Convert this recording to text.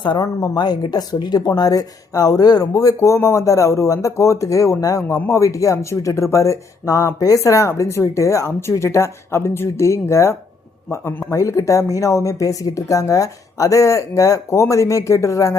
சரவணன் மாமா என்கிட்ட சொல்லிட்டு போனார். அவர் ரொம்பவே கோவமாக வந்தார். அவர் வந்த கோவத்துக்கு உன்னை உங்கள் அம்மா வீட்டுக்கே அமுச்சு விட்டுட்டு இருப்பாரு. நான் பேசுகிறேன் அப்படின்னு சொல்லிட்டு அமுச்சு விட்டுட்டேன் அப்படின்னு சொல்லிட்டு இங்கே மயிலுக்கிட்ட மீனாவுமே பேசிக்கிட்டு இருக்காங்க. அதை இங்கே கோமதியுமே கேட்டுடுறாங்க.